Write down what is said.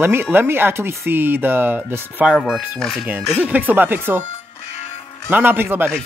Let me actually see the fireworks once again. Is this pixel by pixel? No, not pixel by pixel.